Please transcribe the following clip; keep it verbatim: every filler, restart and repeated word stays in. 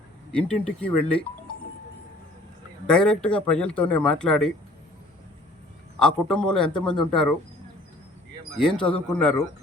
ఇంటింటికి వెళ్ళి డైరెక్ట్గా ప్రజలతోనే మాట్లాడి ఆ కుటుంబంలో ఎంతమంది ఉంటారు, ఏం చదువుకున్నారు.